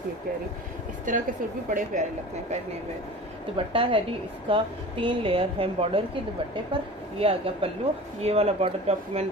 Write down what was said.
Carry. इस तरह के सूट भी बड़े प्यारे लगते हैं पहने हुए। दुपट्टा है जी इसका, 3 लेयर है बॉर्डर के दुपट्टे पर। ये आ गया पल्लू, ये वाला बॉर्डर जो आपको मैंने।